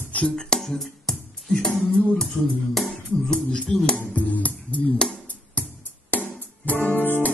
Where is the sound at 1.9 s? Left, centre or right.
Centre.